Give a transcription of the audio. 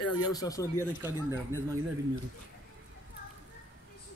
En az yarım saat sonra bir yerden çıkar gelirler. Ne zaman gelirler bilmiyorum.